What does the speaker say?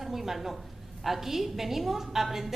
Muy mal, no. Aquí venimos a aprender.